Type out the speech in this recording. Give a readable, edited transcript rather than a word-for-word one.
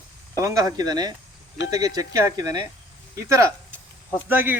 ಲವಂಗ ಹಾಕಿದ್ದಾನೆ, ಜೊತೆಗೆ ಚಕ್ಕೆ ಹಾಕಿದ್ದಾನೆ. ಈ ಥರ ಹೊಸದಾಗಿ.